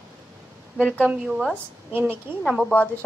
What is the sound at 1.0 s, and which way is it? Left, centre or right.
Speech, centre.